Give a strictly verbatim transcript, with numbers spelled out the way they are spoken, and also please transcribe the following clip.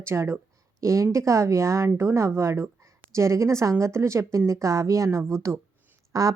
వచ్చాడు. ఏంటి కావ్యా అంటూ నవ్వాడు. జరిగిన సంగతులు చెప్పింది కావ్య నవ్వుతూ. ఆ.